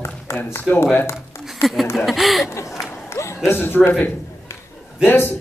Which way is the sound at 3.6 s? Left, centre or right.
Left.